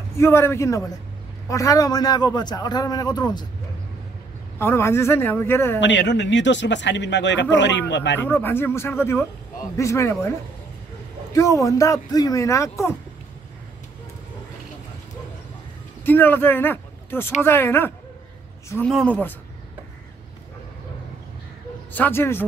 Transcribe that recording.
यो बारेमा किन नभने? 18 महिनाको बच्चा, 18 महिना कत्रो हुन्छ? हाम्रो भान्जी छ नि, हाम्रो के अरे, अनि हेर्नु न, निर्दोष रूपमा छानबिनमा गएका प्रहरी मारे। हाम्रो भान्जी मुस्कान कति हो? 20 महिना भयो होइन, त्योभन्दा 2 महिना कम। तिनीहरूलाई चाहिँ होइन त्यो सजाय होइन झुन्डाउनुपर्छ, साँच्चै नै।